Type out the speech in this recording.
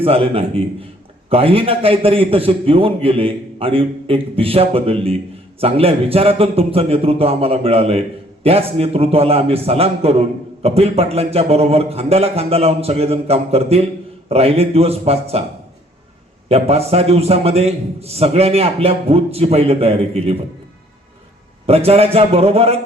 आले नाही. काही ना काहीतरी इथं देऊन गेले आणि एक दिशा बदलली. चांगल्या विचारातून तुमचं नेतृत्व आम्हाला मिळालंय. त्याच नेतृत्वाला आम्ही सलाम करून कपिल पाटलांच्या बरोबर खांद्याला खांदा लावून सगळेजण काम करतील. राहिले दिवस 5-6. या 5-6 दिवसामध्ये सगळ्यांनी आपल्या बूथची पहिले तयारी केली पाहिजे. प्रचाराच्या बरोबर.